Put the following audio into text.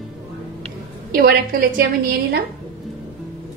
এবার একটা লেচি আমি নিয়ে নিলাম।